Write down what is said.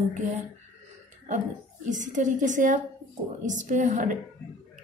हो गया है। अब इसी तरीके से आप इस पर हर।